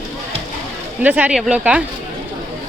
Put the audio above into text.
இந்த சாரி எவ்வளோக்கா?